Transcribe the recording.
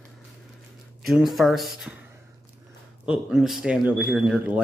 June 1st. Oh, let me stand over here near the light.